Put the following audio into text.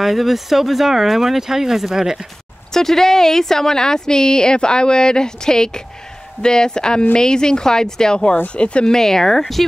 It was so bizarre, and I want to tell you guys about it. So today, someone asked me if I would take this amazing Clydesdale horse. It's a mare. She